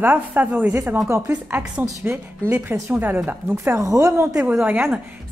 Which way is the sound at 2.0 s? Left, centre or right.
Right.